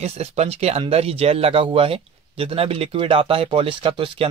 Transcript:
इस स्पंज के अंदर ही जेल लगा हुआ है, जितना भी लिक्विड आता है पॉलिश का तो इसके